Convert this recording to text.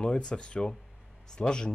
Становится все сложнее.